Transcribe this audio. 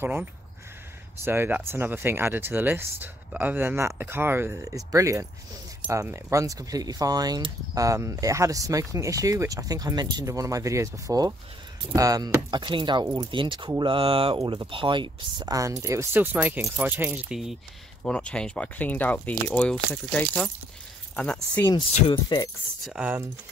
On. So that's another thing added to the list. But other than that, the car is brilliant. It runs completely fine. It had a smoking issue, which I think I mentioned in one of my videos before. I cleaned out all of the intercooler, all of the pipes, and it was still smoking. So I changed the, well, not changed, but I cleaned out the oil segregator, and that seems to have fixed.